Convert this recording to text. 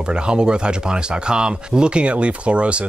Over to humblegrowthhydroponics.com, looking at leaf chlorosis.